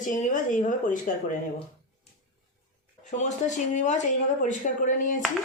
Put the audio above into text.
চিংড়ি মাছ এইভাবে পরিষ্কার করে নেব। সমস্ত চিংড়ি মাছ এইভাবে পরিষ্কার করে নিয়েছি।